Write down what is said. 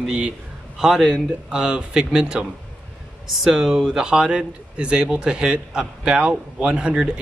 The hot end of Figmentum. So the hot end is able to hit about 100.